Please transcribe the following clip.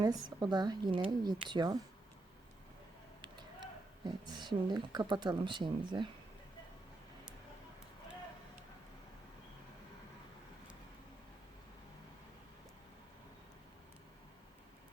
O da yine yetiyor. Evet, şimdi kapatalım şeyimizi.